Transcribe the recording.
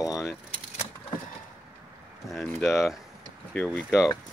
On it. And here we go.